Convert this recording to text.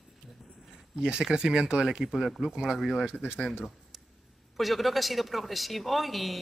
¿Y ese crecimiento del equipo y del club, cómo lo has vivido desde dentro? Pues yo creo que ha sido progresivo y